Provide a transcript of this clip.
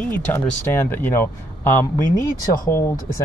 Need to understand that, we need to hold.